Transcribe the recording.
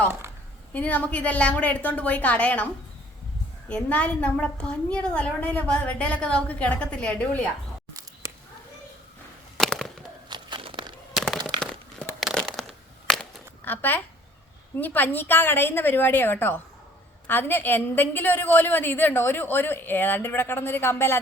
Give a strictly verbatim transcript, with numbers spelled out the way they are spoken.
ഇനി നമുക്ക് ഇതെല്ലാം കൂടെ എടുത്തോണ്ട് പോയി കടയണം. എന്നാലും നമ്മുടെ പഞ്ഞിയുടെ തലവണയിലെ വെഡയിലൊക്കെ നമുക്ക് കിടക്കത്തില്ലേ, അടിപൊളിയാ. അപ്പേ ഇനി പഞ്ഞിക്കാ കടയുന്ന പരിപാടിയാ കേട്ടോ. അതിന് എന്തെങ്കിലും ഒരു കോല് മതി. ഇത് കണ്ടോ, ഒരു ഒരു ഏതാണ്ട് ഇവിടെ കിടന്നൊരു കമ്പല.